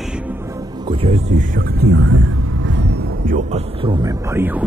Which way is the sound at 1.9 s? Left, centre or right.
Right.